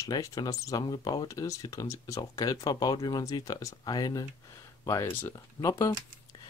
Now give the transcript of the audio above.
Schlecht, wenn das zusammengebaut ist. Hier drin ist auch gelb verbaut, wie man sieht. Da ist eine weiße Noppe.